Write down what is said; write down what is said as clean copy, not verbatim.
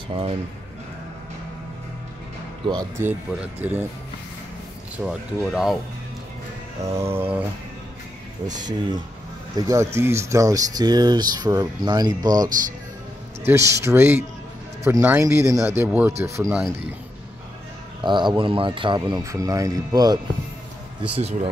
Time. Well, I did, but I didn't. So I threw it out. Let's see. They got these downstairs for 90 bucks. They're straight for 90, then they're worth it for 90. I wouldn't mind copping them for 90, but this is what I